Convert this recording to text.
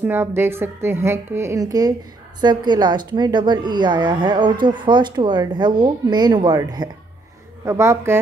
में आप देख सकते हैं कि इनके सबके लास्ट में डबल ई आया है और जो फर्स्ट वर्ड है वो मेन वर्ड है। अब आप कह